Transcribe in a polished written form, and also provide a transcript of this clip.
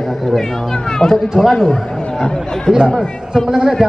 Ojo kijolan lho. Iki semeneng.